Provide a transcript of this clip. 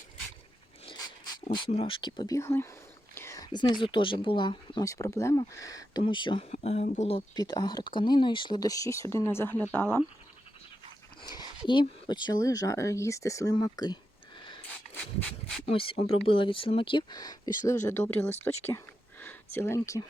Ось мурашки побігли. Знизу теж була ось проблема, тому що було під агротканиною, йшли дощі, сюди не заглядала. І почали їсти слимаки. Ось обробила від слимаків, пішли вже добрі листочки, ціленькі.